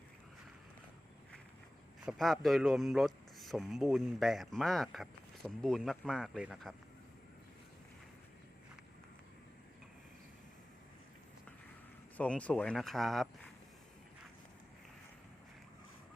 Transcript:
สภาพโดยรวมรถสมบูรณ์แบบมากครับ สมบูรณ์มาก ๆ เลยนะครับ ทรงสวยนะครับ